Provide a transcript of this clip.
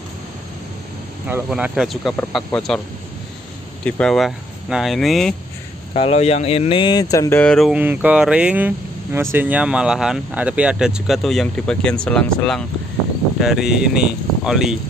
Walaupun ada juga perpak bocor di bawah. Nah, ini kalau yang ini cenderung kering mesinnya malahan, tapi ada juga tuh yang di bagian selang-selang dari ini oli.